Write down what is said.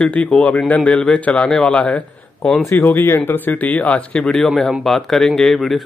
City को अब Indian railway चलाने वाला है। कौन सी होगी ये इंटरसिटी, आज के वीडियो में हम बात करेंगे। वीडियो।